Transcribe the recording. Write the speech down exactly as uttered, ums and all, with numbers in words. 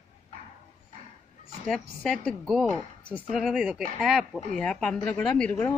Step set go చూస్తున్నారు కదా, ఇది ఒక యాప్. ఈ యాప్ అందరూ కూడా మీరు కూడా.